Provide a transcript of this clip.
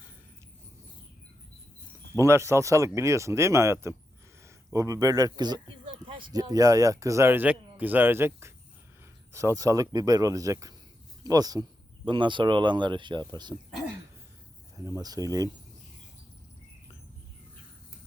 Bunlar salçalık biliyorsun değil mi hayatım? O biberler ya kızaracak, kızaracak. Salçalık biber olacak. Olsun. Bundan sonra olanları şey yaparsın. Efendime söyleyeyim.